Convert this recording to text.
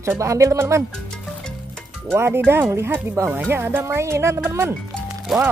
Coba ambil teman-teman. Wadidaw, lihat di bawahnya ada mainan teman-teman. Wow,